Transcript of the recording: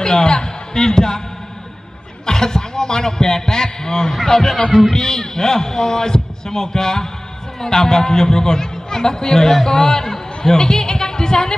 Pindah. Pindah. Masamu manuk betet. Oh. Tau udah ngeburi. Ya. Oh, Semoga tambah guyub rukun. Tambah guyub Ya. rukun. Ya. Niki ingkang disahne.